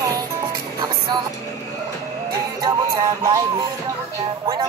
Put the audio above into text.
Do you double tap like me? When I'm